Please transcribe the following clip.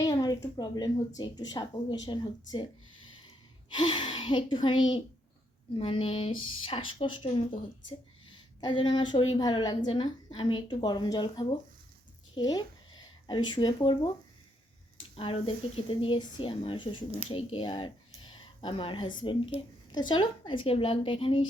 আমার একটু প্রবলেম হচ্ছে, একটু সাফোকেশন হচ্ছে, একটুখানি মানে শ্বাসকষ্টের মতো হচ্ছে, তার জন্য আমার শরীর ভালো লাগছে না। আমি একটু গরম জল খাবো, খেয়ে আমি শুয়ে পড়বো। আর ওদেরকে খেতে দিয়ে এসেছি, আমার শ্বশুরমশাইকে আর আমার হাজব্যান্ডকে। তো চলো আজকে ব্লগটা এখানেই।